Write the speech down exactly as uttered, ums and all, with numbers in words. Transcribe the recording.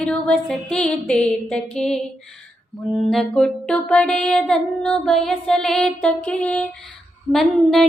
ಸತಿಯಿದ್ದೇತಕೆ? ಮುನ್ನ ಕೊಟ್ಟು ಪಡೆಯದನ್ನು ಬಯಸಲೇತಕೆ? ಮನ್ನಣೆ.